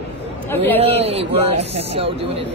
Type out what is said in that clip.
Really? We're so doing it.